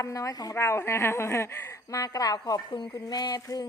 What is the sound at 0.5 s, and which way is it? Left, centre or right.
A woman's voice, left.